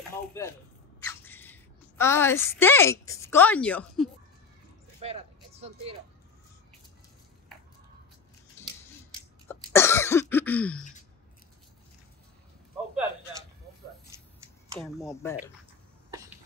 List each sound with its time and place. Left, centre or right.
0.3 s speech: centre
5.0 s vehicle: centre
8.6 s scissors: centre
9.5 s cough: centre
10.3 s speech: centre
10.8 s sigh: left
14.8 s speech: centre
16.1 s cough: centre